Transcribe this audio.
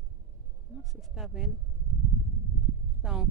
Não sei se tá vendo. Então,